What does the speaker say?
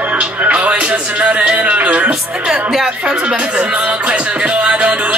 Always just another interlude. Yeah, friends with benefits. Question, girl, I don't do.